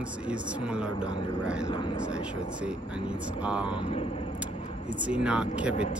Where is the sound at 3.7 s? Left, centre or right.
Centre.